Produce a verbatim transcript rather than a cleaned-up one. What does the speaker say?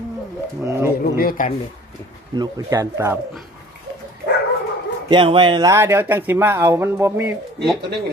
นี่ลูกเดียวกันนี่ นกอาจารย์ปราบ เลี้ยงไว้ละเดี๋ยวจังสิมาเอามันบ่มี นี่ตัวนึง.